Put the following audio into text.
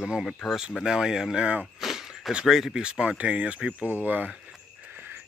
The moment person, but now I am now. It's great to be spontaneous. People,